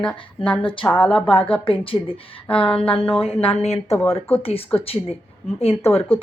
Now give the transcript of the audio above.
నన్ను చాలా బాగా పెంచింది. నన్ను ఇంతవరకు తీసుకొచ్చింది, ఇంతవరకు.